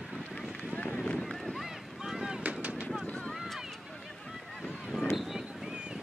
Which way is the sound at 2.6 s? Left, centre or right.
Right.